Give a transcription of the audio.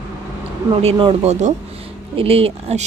ನೋಡಿ, ನೋಡ್ಬೋದು ಇಲ್ಲಿ.